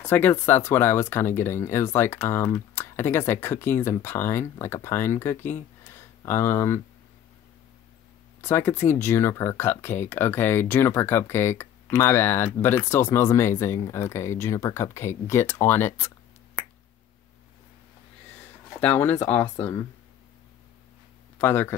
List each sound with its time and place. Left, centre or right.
0.0 s speech: centre
5.9 s a sound: centre
8.4 s speech: centre
18.8 s speech: centre
21.4 s speech: centre